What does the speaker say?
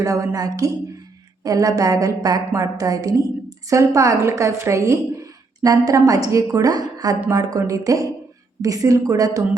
ಹುಳವನ್ನು ಹಾಕಿ ಎಲ್ಲ ಬ್ಯಾಗಲ್ಲಿ ಪ್ಯಾಕ್ ಮಾಡ್ತಾಯಿದ್ದೀನಿ. ಸ್ವಲ್ಪ ಹಾಗಲಕಾಯಿ ಫ್ರೈ, ನಂತರ ಮಜ್ಜಿಗೆ ಕೂಡ ಅದು ಮಾಡ್ಕೊಂಡಿದ್ದೆ. ಬಿಸಿಲು ಕೂಡ ತುಂಬ.